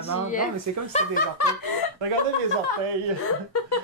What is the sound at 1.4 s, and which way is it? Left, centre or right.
Speech, left.